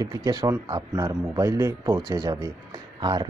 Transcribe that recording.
Notification আপনার মোবাইলে পৌঁছে যাবে। আর।